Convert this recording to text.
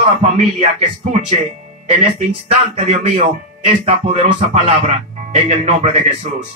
Toda familia que escuche en este instante, Dios mío, esta poderosa palabra en el nombre de Jesús.